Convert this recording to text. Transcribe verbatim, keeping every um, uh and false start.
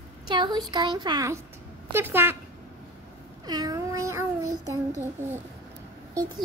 So who's going first? Flip that. Oh, I always don't get it. It's